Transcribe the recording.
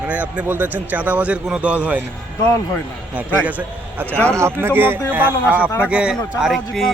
মানে আপনি বলতে চাচ্ছেন চাঁদাবাজের কোনো দল হয় না। দল হয় না। হ্যাঁ, ঠিক আছে। আচ্ছা, আর আপনাকে আরেকটি।